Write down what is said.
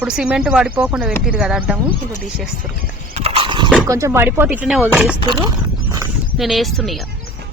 ఇప్పుడు సిమెంట్ పడిపోకుండా పెట్టిరు కదా అడ్డము, ఇప్పుడు తీసేస్తారు. కొంచెం పడిపోతే ఇట్లనే వదిలేస్తారు. నేను వేస్తున్నా ఇక.